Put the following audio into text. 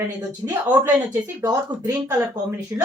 అనేది వచ్చింది. Out line వచ్చేసి dark green colour combination లో.